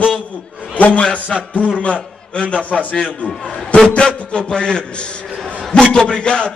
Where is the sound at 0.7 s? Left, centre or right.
Left.